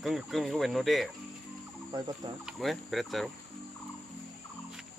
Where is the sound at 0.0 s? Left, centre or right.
Centre.